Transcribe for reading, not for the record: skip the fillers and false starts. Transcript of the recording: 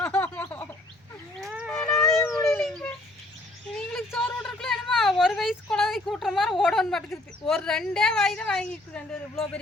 என்னாலே முடியலைங்க. இவங்களுக்கு சோறு விட்றதுக்குள்ள என்னமா ஒரு வயசு குழந்தைக்கு கூட்டுற மாதிரி ஓடணும் மாட்டேங்குது. ஒரு ரெண்டே வாய் தான் வாங்கிட்டு ரெண்டு பேரும் இவ்வளோ பெரிய.